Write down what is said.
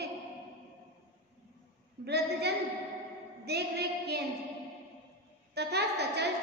वृद्धजन देखरेख केंद्र तथा सचल।